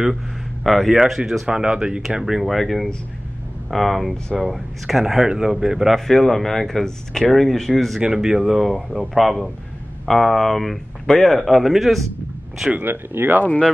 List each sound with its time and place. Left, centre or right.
0.7 s speech: centre
5.9 s speech: centre
8.0 s speech: centre
12.8 s speech: right